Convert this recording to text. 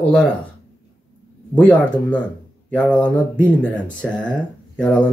Olaraq bu yardımdan yararlana bilmirəmsə,